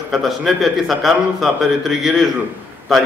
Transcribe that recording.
Κατά συνέπεια τι θα κάνουν, θα περιτριγυρίζουν τα